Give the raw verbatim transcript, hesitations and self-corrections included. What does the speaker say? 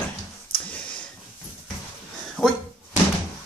Oj!